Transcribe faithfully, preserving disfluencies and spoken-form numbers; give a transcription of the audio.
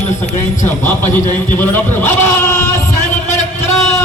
सगळ्यांच्या बापाची जयंती. बोला डॉक्टर बाबासाहेब आंबेडकर.